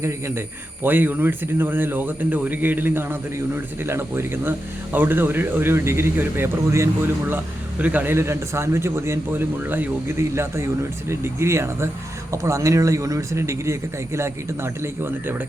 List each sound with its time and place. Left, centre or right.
0.0 s speech: right
8.1 s speech: right
9.6 s speech: right
11.1 s speech: right